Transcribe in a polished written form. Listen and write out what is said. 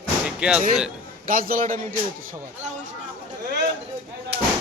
ঠিক আছে। গাছ জ্বালাটা মিটে যেত সবার।